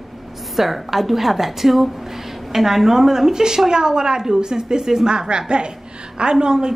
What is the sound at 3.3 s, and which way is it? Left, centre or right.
A woman's voice, right.